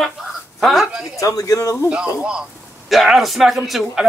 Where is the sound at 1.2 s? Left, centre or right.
Left.